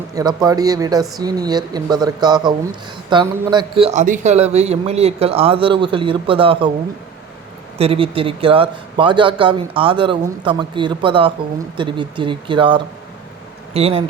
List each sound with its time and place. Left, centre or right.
0.1 s a man's voice: centre
7.8 s a man's voice: right